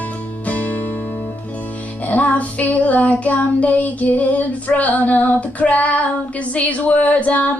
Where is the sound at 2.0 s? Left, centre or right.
Left.